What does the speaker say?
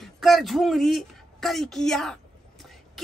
कर झुंगरी करिकिया।